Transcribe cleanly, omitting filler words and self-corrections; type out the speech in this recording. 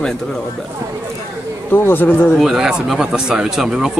Però vabbè. Tu cosa pensate? Voi ragazzi abbiamo fatto assai, perciò non vi preoccupate.